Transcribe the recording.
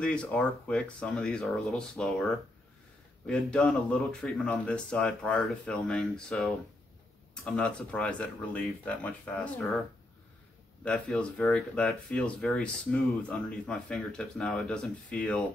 These are quick, some of these are a little slower. We had done a little treatment on this side prior to filming, so I'm not surprised that it relieved that much faster. That feels very smooth underneath my fingertips now. It doesn't feel